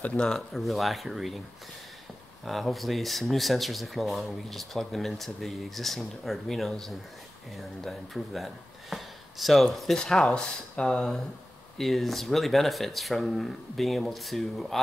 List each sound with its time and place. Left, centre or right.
0.0 s speech: centre
2.4 s speech: centre
8.9 s a sound: centre
9.9 s speech: centre